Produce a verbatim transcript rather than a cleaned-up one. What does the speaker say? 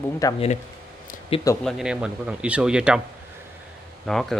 bốn trăm nha anh em. Tiếp tục lên cho anh em mình có cần i ét ô dây trong. Đó,